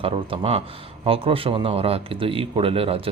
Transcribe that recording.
ತಮ್ಮ ಆಕ್ರೋಶವನ್ನು ಹೊರಹಾಕಿದ್ದು, ಈ ಕೂಡಲೇ ರಾಜ್ಯ.